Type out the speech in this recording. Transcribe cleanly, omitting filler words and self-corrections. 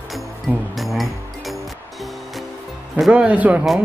นี่เห็นไหม แล้วก็ในส่วนของ